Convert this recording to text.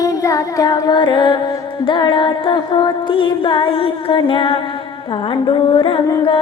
जात्यावर दळत होती बाई कन्या पांडुरंग.